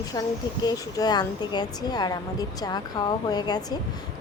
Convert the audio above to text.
Tuition থেকে সুজয় আনতে গেছে, আর আমাদের চা খাওয়া হয়ে গেছে।